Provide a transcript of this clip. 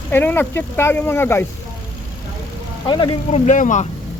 Eh nung nag-check tayo mga guys, ang naging problema,